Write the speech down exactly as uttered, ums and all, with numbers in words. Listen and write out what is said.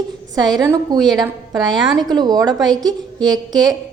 Siren కూయడం, ప్రయాణికులు ఓడపైకి ఎక్కే.